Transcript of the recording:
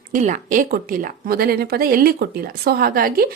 ಇಲ್ಲ, ಎ ಕೊಟ್ಟಿಲ್ಲ. ಮೊದಲನೇ ಪದ ಎಲ್ಲಿ ಕೊಟ್ಟಿಲ್ಲ. ಸೊ ಹಾಗಾಗಿ.